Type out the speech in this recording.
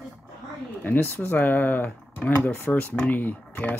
And this was one of their first mini